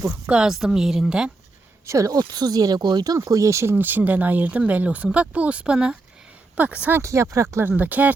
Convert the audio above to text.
Bu kazdım yerinden. Şöyle otsuz yere koydum ki yeşilin içinden ayırdım, belli olsun. Bak bu ıspanağı. Bak sanki yapraklarında.